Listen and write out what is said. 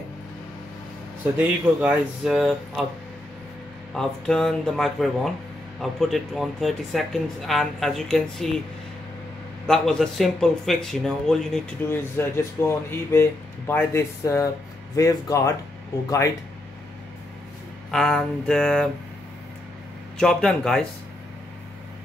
So there you go guys, I've turned the microwave on. I've put it on 30 seconds, and as you can see, that was a simple fix. You know, all you need to do is just go on eBay, buy this wave guard or guide, and job done guys.